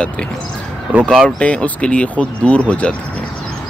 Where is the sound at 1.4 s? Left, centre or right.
Left.